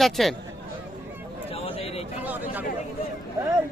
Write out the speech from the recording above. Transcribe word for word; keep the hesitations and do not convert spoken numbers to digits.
যাচ্ছেন?